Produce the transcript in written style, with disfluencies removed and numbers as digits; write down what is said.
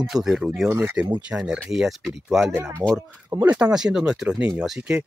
Puntos de reuniones de mucha energía espiritual, del amor, como lo están haciendo nuestros niños. Así que